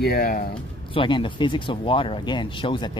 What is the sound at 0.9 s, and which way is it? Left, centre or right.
Speech, left.